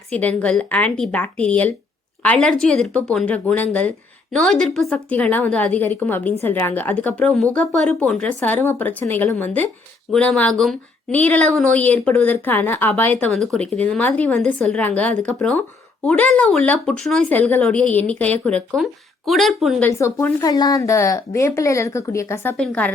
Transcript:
ஆக்சிடென்ட்கள், anti bacterial, allergy எதிர்ப்பு போன்ற குணங்கள், நோய் எதிர்ப்பு சக்திகள்லாம் வந்து அதிகரிக்கும் அப்படின்னு சொல்கிறாங்க. அதுக்கப்புறம் முகப்பரு போன்ற சரும பிரச்சனைகளும் வந்து குணமாகும். நீரிழிவு நோய் ஏற்படுவதற்கான அபாயத்தை வந்து குறைக்குது. இந்த மாதிரி வந்து சொல்கிறாங்க. அதுக்கப்புறம் உடலில் உள்ள புற்றுநோய் செல்களுடைய எண்ணிக்கையை குறைக்கும். குடற்புண்கள், ஸோ புண்கள்லாம் அந்த வேப்பிலையில் இருக்கக்கூடிய கசப்பின் காரணம்.